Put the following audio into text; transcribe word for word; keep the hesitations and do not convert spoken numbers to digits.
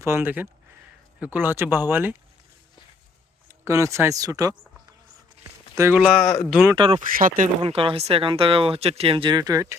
ফলন দেখেন, এগুলো হচ্ছে বাহুবলী, কোনো সাইজ ছোটো। তো এগুলা দুটোটার সাথে রোপণ করা হয়েছে। এখান থেকে হচ্ছে TM zero two eight.